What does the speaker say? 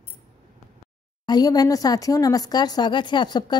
भाइयों बहनों साथियों नमस्कार, स्वागत है आप सबका।